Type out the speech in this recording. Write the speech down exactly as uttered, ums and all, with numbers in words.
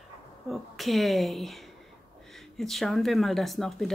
Okay, jetzt schauen wir mal das noch wieder.